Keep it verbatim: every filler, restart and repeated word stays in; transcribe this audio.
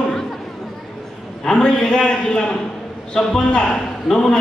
हाम्रै एघार जिल्लामा सबभन्दा नमुना।